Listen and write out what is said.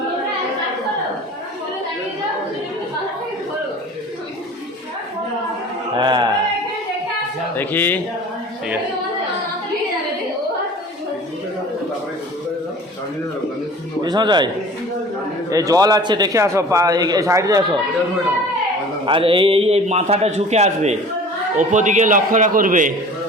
হ্যাঁ, দেখি, ঠিক আছে। মশাই, এই জল আছে, দেখে আসো, পা এই সাইড দিয়ে আসো। আর এই এই এই মাথাটা ঝুঁকে আসবে, ওপর দিকে লক্ষ্য করবে।